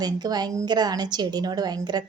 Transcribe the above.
എനിക്ക് ഭയങ്കരമാണ് ചെടീനോട് ഭയങ്കര.